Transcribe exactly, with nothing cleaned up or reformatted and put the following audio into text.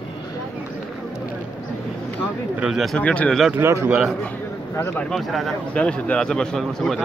روزه اسد ګټه لاټ لاټ شو کنه. راځه باری ما راځه. دا نشه راځه بس.